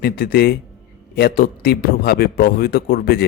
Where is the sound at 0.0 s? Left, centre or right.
Left.